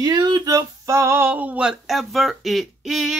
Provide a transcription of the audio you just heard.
Beautiful, whatever it is.